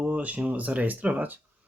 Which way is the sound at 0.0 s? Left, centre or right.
Right.